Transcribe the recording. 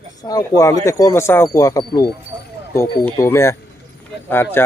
20 กว่ามีแต่โคมมา20 กว่าครับลูก ตัวผู้ตัวแม่ อาจจะ